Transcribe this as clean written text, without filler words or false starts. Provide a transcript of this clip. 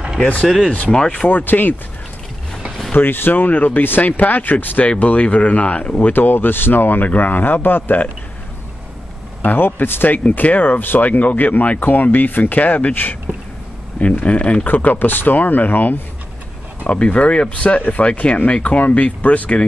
Yes, it is March 14th. Pretty soon it'll be St. Patrick's Day, believe it or not, with all the snow on the ground. How about that? I hope it's taken care of so I can go get my corned beef and cabbage and cook up a storm at home. I'll be very upset if I can't make corned beef brisket and